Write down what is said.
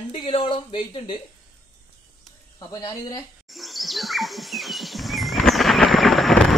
2 കിലോളം wait ഉണ്ട്. അപ്പൊ ഞാനിതിനെ.